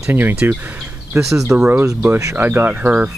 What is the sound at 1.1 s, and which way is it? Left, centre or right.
Speech, right.